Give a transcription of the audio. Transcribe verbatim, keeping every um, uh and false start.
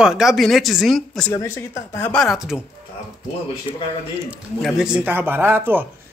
Ó, gabinetezinho. Esse gabinete aqui tá, tava barato, John. Tava, porra, gostei pra caralho dele. O gabinetezinho tava barato, ó.